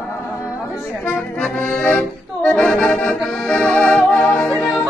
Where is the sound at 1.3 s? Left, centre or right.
Centre.